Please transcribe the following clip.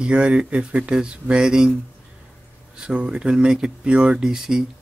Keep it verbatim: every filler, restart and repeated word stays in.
Here if it is varying, so it will make it pure D C.